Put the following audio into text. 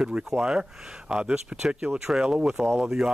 Require. This particular trailer with all of the